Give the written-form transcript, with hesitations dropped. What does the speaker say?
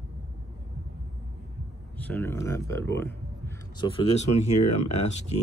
Centering on that bad boy. So for this one here, I'm asking.